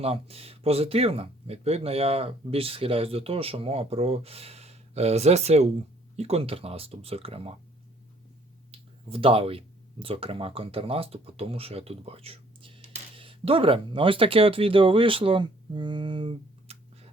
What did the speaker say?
Позитивна. Відповідно, я більш схиляюсь до того, що мова про ЗСУ і контрнаступ, зокрема. Вдалий, зокрема, контрнаступ, по тому, що я тут бачу. Добре, ось таке от відео вийшло.